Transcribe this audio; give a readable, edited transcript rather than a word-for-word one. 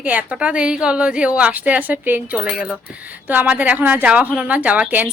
এতটা দেরি করলো যে ও আসতে আসতে ট্রেন চলে গেল। তো আমাদের এখন আর যাওয়া হলো না, যাওয়া ক্যান্সেল।